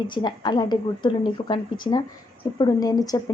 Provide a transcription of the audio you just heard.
అలాంటి గుర్తులు నీకు కనిపించినా ఇప్పుడు నేను చెప్పిన.